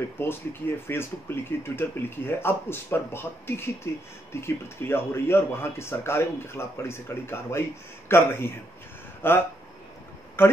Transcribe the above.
Post लिखी है, Facebook पे लिखी है, ट्विटर पे लिखी है। अब उस पर बहुत तीखी तीखी प्रतिक्रिया हो रही है और वहां की सरकारें उनके खिलाफ कड़ी से कड़ी कार्रवाई कर रही हैं। कड़ी।